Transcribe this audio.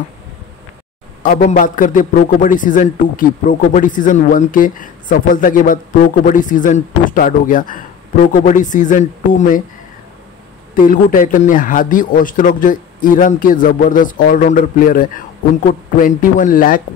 अब हम बात करते हैं प्रो कबड्डी सीज़न 2 की। प्रो कबड्डी सीज़न 1 के सफलता के बाद pro kabaddi season 2 start हो गया। प्रो कबड्डी सीज़न 2 में तेलुगु टाइटन ने हादी ओस्ट्रोक, जो ईरान के ज़बरदस्त ऑलराउंडर प्लेयर है, उनको 21 लाख।